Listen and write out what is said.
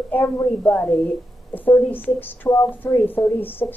Everybody, 36, 12, 3, 36.